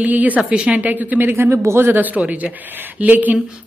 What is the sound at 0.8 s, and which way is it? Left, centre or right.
Speech, right.